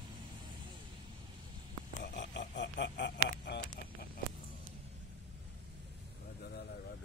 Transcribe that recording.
Guarda là, guarda.